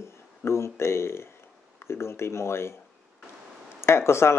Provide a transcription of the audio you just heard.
ដួងទេគឺដួងទី1។ អកុសល។